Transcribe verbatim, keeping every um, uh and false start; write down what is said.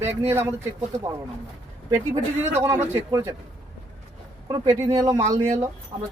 Bag নিয়ে এলে আমাদের চেক করতে পারবো না আমরা। পেটি ফেটি নিলে তখন আমরা চেক করে চাপি। কোনো পেটি নিয়ে এলো, মাল নিয়ে এলো, আমরা।